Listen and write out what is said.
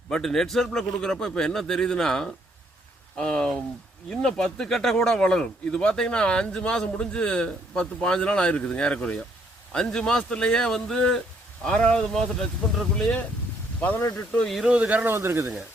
But நெட்சர்ப்பில் கொடுக்குறப்ப இப்போ என்ன தெரியுதுன்னா, இன்னும் 10 கட்டை கூட வளரும். இது பார்த்தீங்கன்னா 5 மாதம் முடிஞ்சு 10-15 நாள் ஆயிருக்குதுங்க ஏறக்குறைய. 5 மாதத்துலேயே வந்து 6வது மாதம் டச் பண்ணுறதுக்குள்ளேயே 18 to 20 கரணை வந்திருக்குதுங்க.